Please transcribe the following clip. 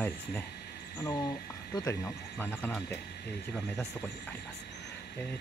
前ですね。ロータリーの真ん中なんで、一番目立つところにあります。